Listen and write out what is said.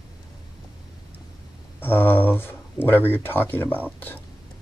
of whatever you're talking about.